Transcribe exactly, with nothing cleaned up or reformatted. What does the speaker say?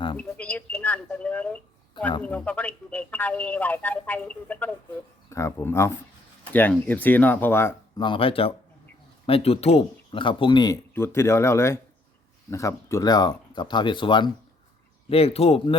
หนูจะยึดที่นั่นไปเลยวันนี้หนูก็บ่ได้จุดไอ้ไข่ไหว้ไข่ไข่คือก็บ่ได้จุด ครับผมเอาแจ้ง FC เนาะเพราะว่าน้องอภัยจะไม่จุดธูปนะครับพรุ่งนี้จุดที่เดียวแล้วเลยนะครับ จุดแล้วกับท้าวเวสสุวรรณเลขธูป